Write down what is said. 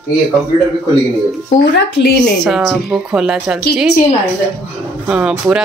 ଇଏ କମ୍ପ୍ୟୁଟର ବି ଖୋଲିକି ନେଇଗଲି। ପୁରା କ୍ଲିନ୍ ହେଇଯାଇଛି। ସବୁ ଖୋଲା ଚାଲିଛି। କିଛି ନାହିଁ ଦେଖ। ହଁ, ପୁରା।